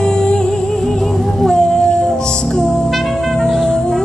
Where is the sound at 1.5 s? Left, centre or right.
Centre.